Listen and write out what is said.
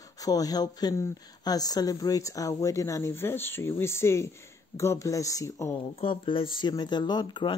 For helping us celebrate our wedding anniversary. We say, God bless you all. God bless you. May the Lord grant.